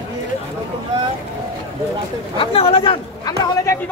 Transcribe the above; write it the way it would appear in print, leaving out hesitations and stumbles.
আপনি হলে যান, আমরা হলে যাই।